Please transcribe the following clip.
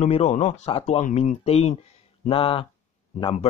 Numero, no, sa ato ang maintain na number.